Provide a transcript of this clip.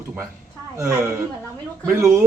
ถูกไหม ใช่ เออ แต่เหมือนเราไม่รู้คือ ไม่รู้